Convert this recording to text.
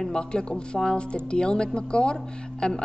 Maklik om files te deel met mekaar.